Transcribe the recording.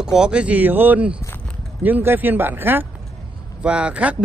Có cái gì hơn những cái phiên bản khác và khác.